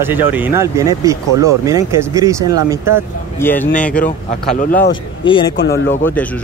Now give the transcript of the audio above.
La silla original viene bicolor, miren que es gris en la mitad y es negro acá a los lados, y viene con los logos de sus.